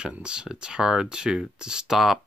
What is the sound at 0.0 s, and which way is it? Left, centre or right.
Speech, centre.